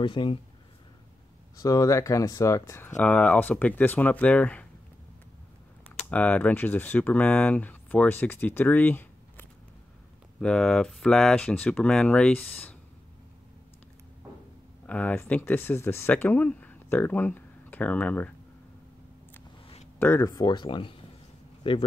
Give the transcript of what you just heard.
Everything. So that kind of sucked. I also picked this one up there. Adventures of Superman 463. The Flash and Superman race. I think this is the second one, third one. Can't remember. Third or fourth one. They've